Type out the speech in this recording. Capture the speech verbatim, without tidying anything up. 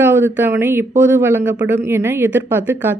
தவணை எப்போது வழங்கப்படும் என எதிர்பார்த்து காத்து.